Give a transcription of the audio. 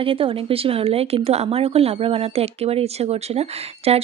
খেতে অনেক বেশি ভালো লাগে, কিন্তু আমার এখন লাবড়া বানাতে একেবারে ইচ্ছা করছে না, যার।